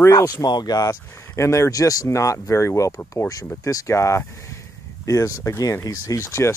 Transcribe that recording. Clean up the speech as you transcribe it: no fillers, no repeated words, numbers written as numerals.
Real small guys, and they're just not very well proportioned. But this guy is, again, he's just